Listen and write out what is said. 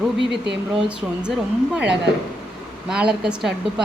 Ruby with emerald stones ரொம்ப அழகாக இருக்குது. மேலே இருக்க ஸ்டட்டு.